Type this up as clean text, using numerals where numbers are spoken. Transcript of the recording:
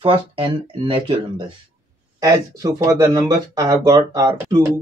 First n natural numbers. As so far the numbers I have got are 2,